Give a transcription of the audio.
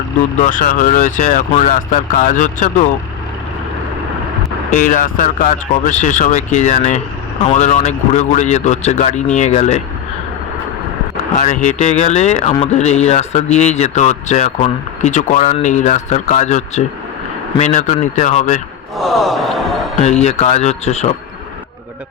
দুর্দশা হয়ে রয়েছে। এখন রাস্তার কাজ হচ্ছে তো, এই রাস্তার কাজ কবে শেষ হবে কে জানে। আমাদের অনেক ঘুরে ঘুরে যেতে হচ্ছে গাড়ি নিয়ে গেলে, আর হেঁটে গেলে আমাদের এই রাস্তা দিয়েই যেতে হচ্ছে। এখন কিছু করার নেই, রাস্তার কাজ হচ্ছে, মেনে তো নিতে হবে। এই কাজ হচ্ছে সব।